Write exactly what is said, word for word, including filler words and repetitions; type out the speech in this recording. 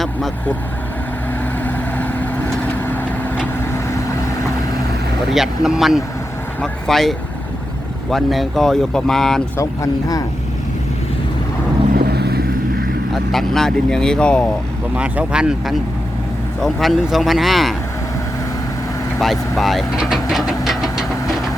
ครับมาขุด ประหยัดน้ำมัน มักไฟ วันหนึ่งก็อยู่ประมาณ สองพันห้าร้อย ตักหน้าดินอย่างนี้ก็ประมาณ สองพัน พัน สองพันถึง สองพันห้าร้อย สบายสบาย